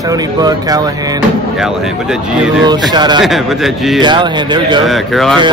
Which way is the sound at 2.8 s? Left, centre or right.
Centre.